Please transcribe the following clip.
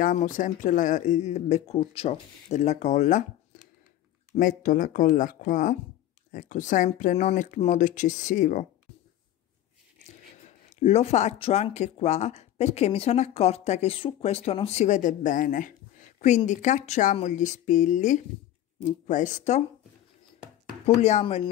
Sempre il beccuccio della colla, metto la colla qua, ecco, sempre non in modo eccessivo. Lo faccio anche qua perché mi sono accorta che su questo non si vede bene, quindi cacciamo gli spilli in questo, puliamo il